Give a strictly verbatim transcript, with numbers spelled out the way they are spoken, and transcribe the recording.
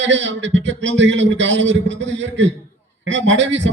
அவருடைய பெற்ற குழந்தைகள் அவருக்கு ஆதரவு இருப்பது என்பது இயற்கை. ஆனால் மனைவி.